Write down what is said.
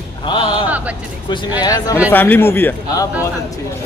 हाँ, बच्चे देख। कुछ नहीं है, मतलब फैमिली मूवी है। हाँ, बहुत अच्छी है।